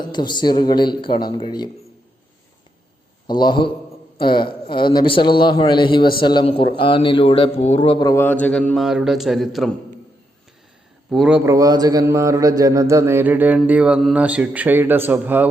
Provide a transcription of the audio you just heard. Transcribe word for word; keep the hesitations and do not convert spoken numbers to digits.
തഫ്സീറുകളിൽ കാണാൻ കഴിയും. അള്ളാഹു നബി സല്ലല്ലാഹു അലൈഹി വസല്ലം ഖുർആനിലൂടെ പൂർവ്വ പ്രവാചകന്മാരുടെ ചരിത്രം, പൂർവ്വ പ്രവാചകന്മാരുടെ ജനത നേരിടേണ്ടി വന്ന ശിക്ഷയുടെ സ്വഭാവം.